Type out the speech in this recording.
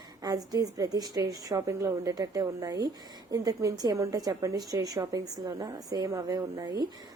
As it is ప్రతి street షాపింగ్లో ఉండేటట్టే ఉన్నాయి. ఇంతకు మించి ఏముంటాయి చెప్పండి స్ట్రీట్ షాపింగ్స్లోన, సేమ్ అవే ఉన్నాయి.